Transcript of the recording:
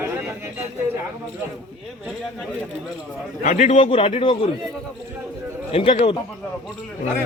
అటు ఇటు పోకూరు, అటు ఇటు పోకూరు, వెనకకే.